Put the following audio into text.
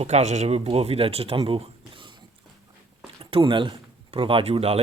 Pokażę, żeby było widać, że tam był tunel, prowadził dalej.